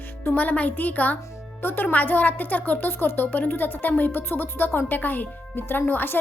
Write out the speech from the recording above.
तुम्हाला माहिती आहे का, तो तर माझ्यावर अत्याचार करतोच करतो, परंतु त्याचा त्या महिपत सोबत सुद्धा कॉन्टॅक्ट आहे. मित्रांनो, अशा.